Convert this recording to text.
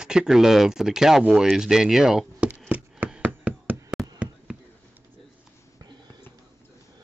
Kicker Love for the Cowboys, Danielle.